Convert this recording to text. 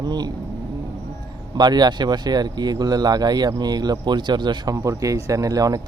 আমি বাড়ির আশেপাশে আর কি এগুলো লাগাই। আমি এগুলো পরিচর্যা সম্পর্কে এই চ্যানেলে অনেক।